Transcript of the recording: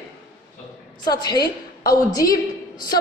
سطحي أو deep.